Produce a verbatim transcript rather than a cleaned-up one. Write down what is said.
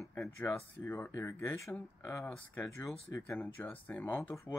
Adjust your irrigation uh, schedules, you can adjust the amount of water.